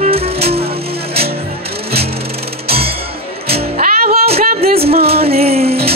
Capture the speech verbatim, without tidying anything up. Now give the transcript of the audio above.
I woke up this morning.